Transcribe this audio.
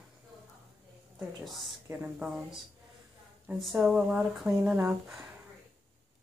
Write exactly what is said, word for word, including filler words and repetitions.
They're just skin and bones. And so a lot of cleaning up.